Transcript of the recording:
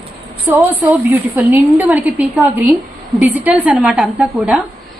So so beautiful. నిండు మనకి peacock green digitals అనమాట అంతా కూడా.